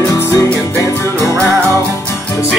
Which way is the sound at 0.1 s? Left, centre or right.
Left.